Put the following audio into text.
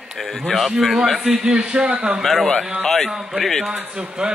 Cevap verirler. Merhaba, hi, привіт.